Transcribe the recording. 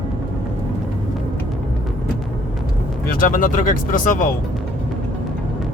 Wjeżdżamy na drogę ekspresową.